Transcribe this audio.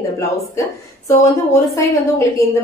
இந்த பிளவுஸ்க்கு. சோ வந்து ஒரு சைடு வந்து உங்களுக்கு இந்த